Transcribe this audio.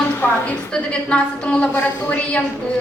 ФАПів 119 лабораторіям.